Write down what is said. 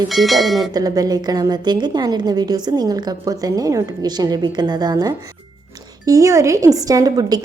ചെയ്ത് അതിനടുത്തുള്ള ബെല്ലൈക്കൺ അമർത്തിയെങ്കിൽ ഞാനിടുന്ന വീഡിയോസ് നിങ്ങൾക്കപ്പോൾ തന്നെ നോട്ടിഫിക്കേഷൻ ലഭിക്കുന്നതാണ്. ഈ ഒരു ഇൻസ്റ്റാൻറ്റ് പുഡിംഗ്.